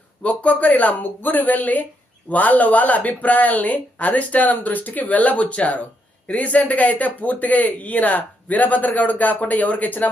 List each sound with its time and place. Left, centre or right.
0.2 s speech: left